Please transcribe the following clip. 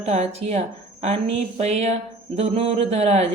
टाचिया आणि पय धनुर्धरा.